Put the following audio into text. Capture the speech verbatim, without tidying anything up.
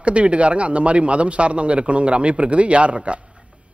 பக்கத்து வீட்டுக்காரங்க அந்த மாதிரி மதம் சார்ந்தவங்க இருக்கணுங்கிற அமைப்பு இருக்குது. யார் இருக்கா?